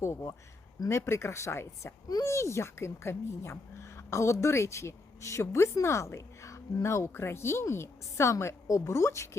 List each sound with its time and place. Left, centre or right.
0.0 s speech: left